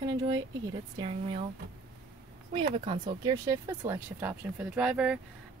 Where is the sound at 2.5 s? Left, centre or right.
Right.